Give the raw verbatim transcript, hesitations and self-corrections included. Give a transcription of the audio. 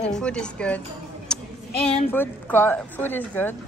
The food is good. And Food, food is good.